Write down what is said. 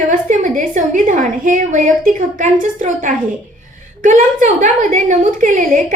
व्यवस्थेमध्ये संविधान हे वैयक्तिक हक्कांचे स्रोत आहे. कलम 14 मध्ये नमूद केलेले.